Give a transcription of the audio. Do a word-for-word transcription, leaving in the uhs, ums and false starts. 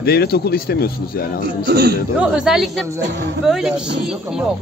Devlet okulu istemiyorsunuz yani anladığımız kadarıyla, doğru Yok, mu? özellikle böyle bir şey yok.